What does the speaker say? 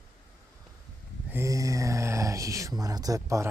Ježišmarja, to je paráda.